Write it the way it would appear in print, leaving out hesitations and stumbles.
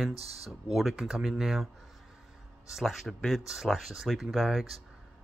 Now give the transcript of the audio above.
So water can come in now. Slash the bed, slash the sleeping bags.